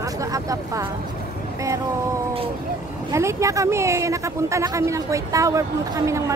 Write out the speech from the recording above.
Aga-aga pa. Pero nalate nga kami eh. Nakapunta na kami ng Kuwait Tower. Pumunta kami ng